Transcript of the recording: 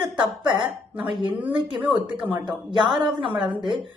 தப்ப நம்ம என்னைக்குமே ஒத்துக்க மாட்டோம். யாராவது நம்மளை வந்து